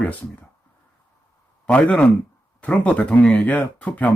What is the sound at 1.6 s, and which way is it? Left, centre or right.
Speech, centre.